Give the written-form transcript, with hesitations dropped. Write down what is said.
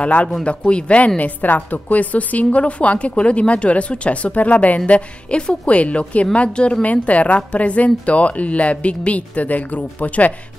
L'album da cui venne estratto questo singolo fu anche quello di maggiore successo per la band e fu quello che maggiormente rappresentò il big beat del gruppo, cioè